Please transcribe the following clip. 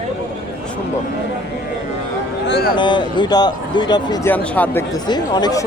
সুন্দর। এখানে দুইটা ফ্রিজিয়ান সার দেখতেছি, অনেক।